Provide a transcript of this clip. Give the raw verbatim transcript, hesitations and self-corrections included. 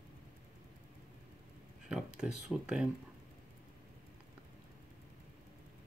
șapte sute.